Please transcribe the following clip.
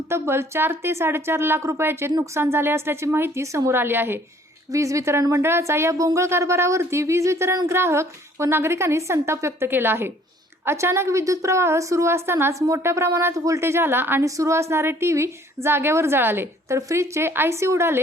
तब्बल 4 ते 4.5 लाख रुपयाचे नुकसान झाले असल्याची माहिती समोर आली आहे. वीज वितरण मंडळाचा या भोंगळ कारभारावरती वीज वितरण ग्राहक व नागरिकांनी संताप व्यक्त केला आहे. अचानक विद्युत प्रवाह सुरू असतानाच मोठ्या प्रमाणात व्होल्टेज आला आणि सुरू असणारे टीव्ही जाग्यावर जळाले, तर फ्रीजचे IC उडाले.